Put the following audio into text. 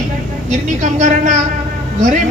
गिरणी कामगारांना घरे.